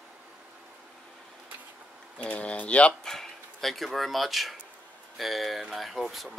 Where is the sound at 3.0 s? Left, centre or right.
Centre.